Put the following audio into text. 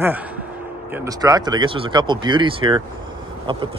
Getting distracted. I guess there's a couple beauties here up at the